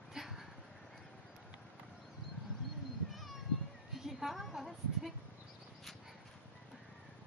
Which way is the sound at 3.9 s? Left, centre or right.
Centre.